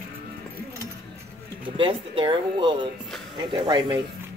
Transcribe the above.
The best that there ever was. Ain't that right, mate?